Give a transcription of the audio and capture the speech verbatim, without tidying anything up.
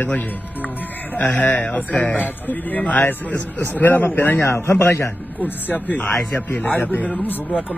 Konje. Ehhe, okay. Hayi, sikhwela amabhenanyawo. Kuhamba kanjani? Nkunzi, siyaphila. Hayi, siyaphila, siyaphila. Hayi, Kubingelela umzukulu.